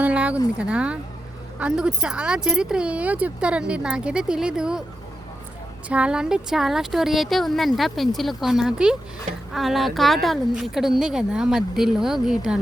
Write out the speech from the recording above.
లాగుంది కదా, అందుకు చాలా చరిత్ర ఏయో చెప్తారండి, నాకైతే తెలీదు. చాలా అంటే చాలా స్టోరీ అయితే ఉందంట పెంచలకోనకి. అలా కాటాలు ఇక్కడ ఉంది కదా మధ్యలో గీటాలు.